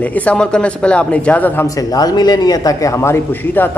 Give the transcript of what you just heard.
इस अमल करने से पहले आपने इजाज़त हमसे लाजमी लेनी है ताकि हमारी पोशीदा।